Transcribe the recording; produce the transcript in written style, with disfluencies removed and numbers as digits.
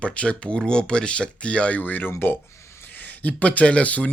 പക്ഷേ പൂർവോപരി ശക്തിയായി ഉയരുമ്പോൾ ഇപ്പം ചില